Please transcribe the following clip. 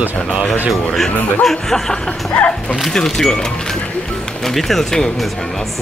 잘 나와가지고 모르겠는데. 그럼 밑에서 찍어라. 난 밑에서 찍어. 근데 잘 나왔어.